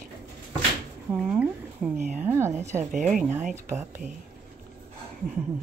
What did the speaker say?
Yeah, that's a very nice puppy.